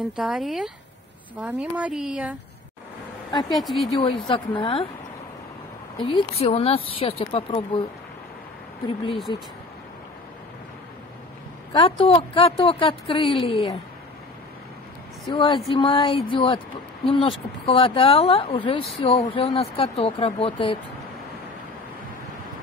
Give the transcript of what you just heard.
Комментарии. С вами Мария. Опять видео из окна. Видите, у нас сейчас я попробую приблизить. Каток, каток открыли. Все, зима идет. Немножко похолодало, уже все, уже у нас каток работает.